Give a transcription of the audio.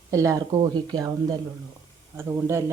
എല്ലാവർക്കും ഊഹിക്കാവുന്നതല്ലേ ഉള്ളൂ. അതുകൊണ്ട്.